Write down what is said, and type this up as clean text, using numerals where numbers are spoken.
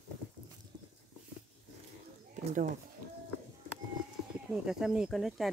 เป็นดอก คลิปนี้ก็ส่ำนี้ก่อนนะจ้า